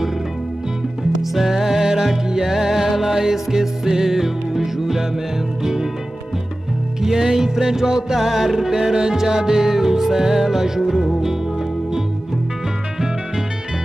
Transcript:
Será que ela esqueceu o juramento que em frente ao altar perante a Deus ela jurou?